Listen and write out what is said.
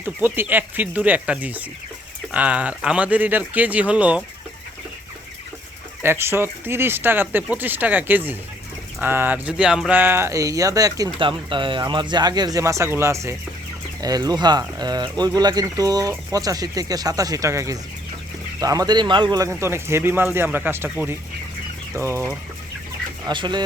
প্রতি 1 ফিট দূরে একটা দিয়েছি। আর আমাদের এটার কেজি হলো 130 টাকাতে 25 টাকা কেজি। আর যদি আমরা এই ইয়াদা কিনতাম, আমার যে আগের যে মাছাগুলো আছে লোহা, ওইগুলা কিন্তু 85 থেকে 87 টাকা কেজি। তো আমাদের এই মালগুলা কিন্তু অনেক হেভি মাল দিয়ে আমরা কাজটা করি। তো আসলে।